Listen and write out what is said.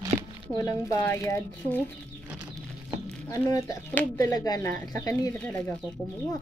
Walang bayad. So, ano na, prove talaga na sa kanila talaga ako kumuha.